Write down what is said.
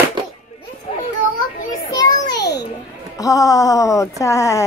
This can go up your ceiling. Oh, Ty.